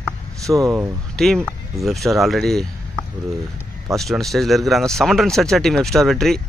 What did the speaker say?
So team Webster already ஒரு பாசிட்டிவான ஸ்டேஜில் இருக்கிறாங்க. 7 ரன்ஸ் அடிச்சா டீம் வெப்ஸ்டார் வெற்றி.